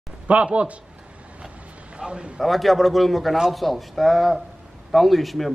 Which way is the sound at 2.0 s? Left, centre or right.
Right.